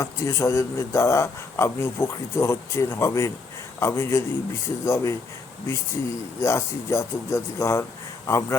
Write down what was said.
আত্মীয় স্বজনদের দ্বারা আপনি উপকৃত হচ্ছেন, হবেন। আপনি যদি বিশেষভাবে বৃশ্চিক রাশি জাতক জাতিকা হন, আপনার।